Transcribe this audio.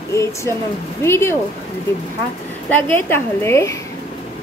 এই ছিল আমার ভিডিও, যদি ভালো লাগে তাহলে।